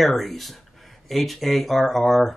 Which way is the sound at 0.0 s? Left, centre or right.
Centre.